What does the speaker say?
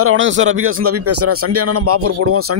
Sir வணக்கம் sir, அபிகாசன் அபி பேசுகிறேன். Sunday ஆனால் நம்ம ஆஃபர் போடுவோம்.